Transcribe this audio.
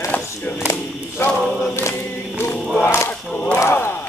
Escami, Solami, Uakwa.